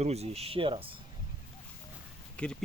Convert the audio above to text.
Друзі, ще раз. Кирпич.